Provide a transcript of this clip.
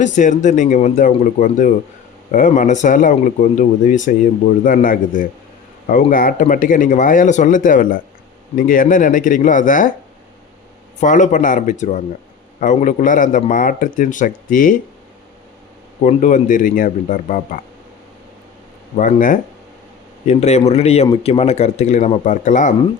சேர்ந்து நீங்கள் வந்து அவங்களுக்கு வந்து மனசால் அவங்களுக்கு வந்து உதவி செய்யும்பொழுது தான் என்ன ஆகுது, அவங்க ஆட்டோமேட்டிக்காக நீங்கள் வாயால் சொல்ல தேவையில்ல, நீங்கள் என்ன நினைக்கிறீங்களோ அதை ஃபாலோ பண்ண ஆரம்பிச்சிருவாங்க. அவங்களுக்குள்ளார அந்த மாற்றத்தின் சக்தி கொண்டு வந்துடுறீங்க அப்படின்றார் பாப்பா. வாங்க, இன்றைய முரளிய முக்கியமான கருத்துக்களை நம்ம பார்க்கலாம்.